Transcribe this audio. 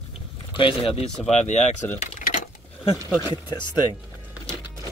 Crazy how these survived the accident. Look at this thing.